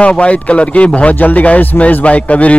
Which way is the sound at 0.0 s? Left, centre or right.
Left.